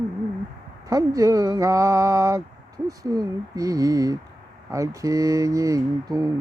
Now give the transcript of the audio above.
탐정학 투성빛 알캥행동.